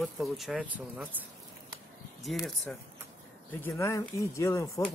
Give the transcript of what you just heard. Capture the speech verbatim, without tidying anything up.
Вот получается у нас деревце. Пригинаем и делаем форму.